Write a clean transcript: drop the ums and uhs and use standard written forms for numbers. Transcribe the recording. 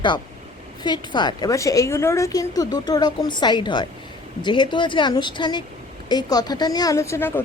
Top, ফিটফাট। এবার এইগুলোরও কিন্তু দুটো রকম সাইড হয়। যেহেতু আজকে আনুষ্ঠানিক এই কথাটা নিয়ে আলোচনা।